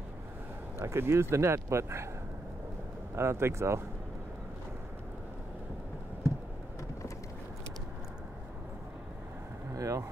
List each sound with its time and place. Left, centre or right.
0.8 s speech: right
3.2 s speech: right
9.8 s vehicle: right